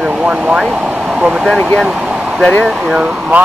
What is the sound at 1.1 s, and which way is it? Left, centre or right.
Speech, centre.